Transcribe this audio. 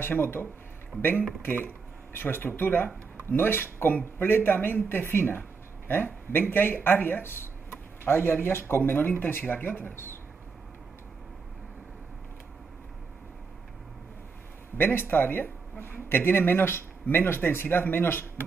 Hashimoto, ven que su estructura no es completamente fina, ¿eh? Ven que hay áreas con menor intensidad que otras. ¿Ven esta área? Que tiene menos densidad, menos